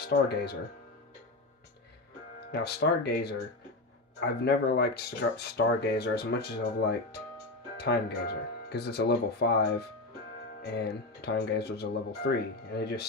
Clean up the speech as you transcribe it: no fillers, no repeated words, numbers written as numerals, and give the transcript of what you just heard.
Stargazer. Now, Stargazer, I've never liked Stargazer as much as I've liked Timegazer, because it's a level 5 and Timegazer's a level 3, and it just